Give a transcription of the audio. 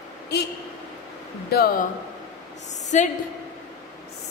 I, D, sid.